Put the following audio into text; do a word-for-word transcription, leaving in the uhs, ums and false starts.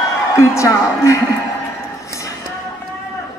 Good job.